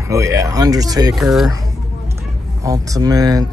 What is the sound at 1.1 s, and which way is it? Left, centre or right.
Speech, centre.